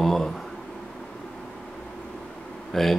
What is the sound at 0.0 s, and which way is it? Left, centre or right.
Speech, centre.